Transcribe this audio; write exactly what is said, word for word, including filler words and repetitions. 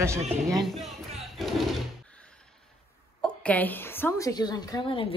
Vieni. Ok, Samu si è chiuso in camera.